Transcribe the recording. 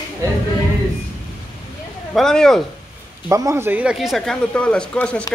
Este es. Bueno, amigos, vamos a seguir aquí sacando todas las cosas.